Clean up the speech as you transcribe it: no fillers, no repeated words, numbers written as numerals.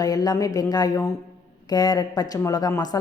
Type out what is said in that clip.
எல்லாமே வெங்காயம், கேரட், பச்சை மிளகா, மசாலா.